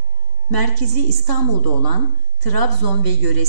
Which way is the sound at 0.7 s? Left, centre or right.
Right.